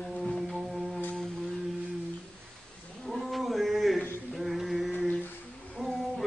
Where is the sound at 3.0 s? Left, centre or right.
Centre.